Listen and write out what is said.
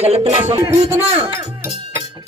गलत ना समझ। पूतना।